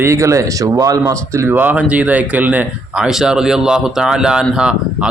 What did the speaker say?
സ്ത്രീകളെ ശവ്വാൽ മാസത്തിൽ വിവാഹം ചെയ്തയക്കലിനെ ആയിഷ റളിയല്ലാഹു തആല അൻഹ.